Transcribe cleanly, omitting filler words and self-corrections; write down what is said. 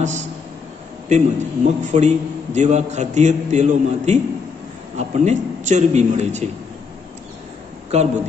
માંસ તેમજ મગફળી જેવા ખાદ્ય તેલોમાંથી આપણને ચરબી મળે છે. કાર્બોદિત.